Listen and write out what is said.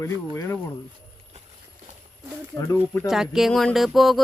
പോലെയാണ് പോണത്. ചക്കയും കൊണ്ട് പോകും.